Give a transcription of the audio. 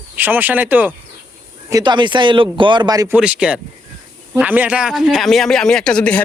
সমস্যা নাই তো? কিন্তু আমি চাই এলো ঘর বাড়ি পরিষ্কার। আমি একটা যদি।